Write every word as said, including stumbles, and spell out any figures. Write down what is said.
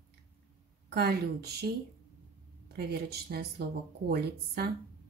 Колючий. Проверочное слово колется.